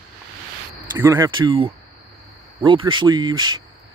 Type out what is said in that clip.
You're going to have to roll up your sleeves.